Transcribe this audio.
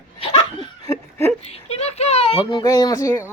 Kinakain. Huwag mo kayo.